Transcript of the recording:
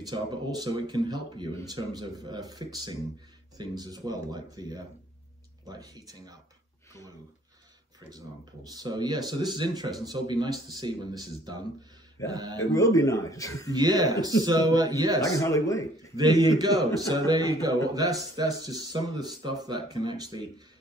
Guitar, but also it can help you in terms of fixing things as well, like heating up glue, for example. So yeah, so this is interesting. So it'll be nice to see when this is done. Yeah, it will be nice. Yeah, so yes. I can hardly wait. There you go. So there you go. That's just some of the stuff that can actually